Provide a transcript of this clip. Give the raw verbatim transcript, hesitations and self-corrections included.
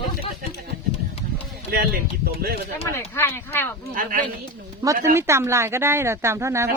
เรียนเหรียญกี่ตมเลย แล้วมันไหนค่ายค่ายแบบ อันอัน มันจะมีตามลายก็ได้เหรอตามเท่านั้น.